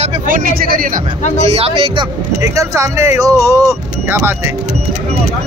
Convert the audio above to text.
यहाँ पे फोन नीचे करिए ना मैम, यहाँ पे एकदम एकदम सामने। ओ, क्या बात है।